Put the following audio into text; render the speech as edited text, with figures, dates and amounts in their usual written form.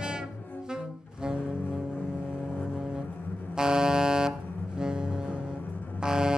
(no speech)